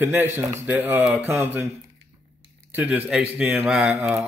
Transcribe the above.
Connections that comes into this HDMI.